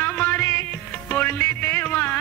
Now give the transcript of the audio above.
আমারে করলি দেওয়ানা।